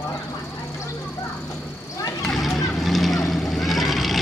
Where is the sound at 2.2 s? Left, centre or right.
Centre.